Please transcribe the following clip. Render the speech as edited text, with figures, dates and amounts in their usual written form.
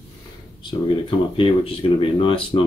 So we're going to come up here, which is going to be a nice